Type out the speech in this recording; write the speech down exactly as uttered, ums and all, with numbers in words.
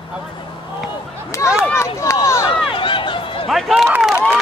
Michael!